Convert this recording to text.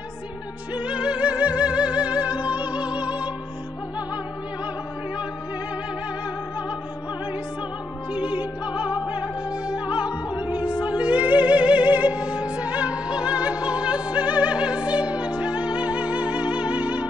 Sincero, alla mia preghiera ai santi tabernacoli salì, sempre con fe sincera.